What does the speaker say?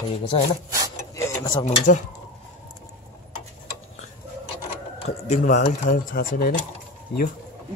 छ हैन, हेर्न सक्नुहुन्छ, देख्नु भएको कि थाहा छैन हैन। यो।